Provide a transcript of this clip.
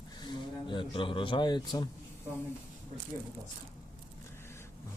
Прогружається. Будь ласка.